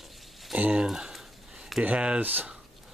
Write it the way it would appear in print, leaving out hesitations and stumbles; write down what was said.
And it has